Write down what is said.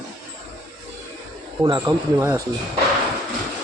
પૂના કંપનીમાં આવ્યા છીએ.